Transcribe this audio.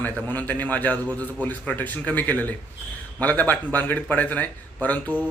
नाही, तर म्हणून त्यांनी माझ्या आजूबाजूचं पोलीस प्रोटेक्शन कमी केलेलं आहे. मला त्या भानगडीत पडायचं नाही, परंतु.